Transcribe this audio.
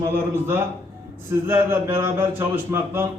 Çalışmalarımızda sizlerle beraber çalışmaktan.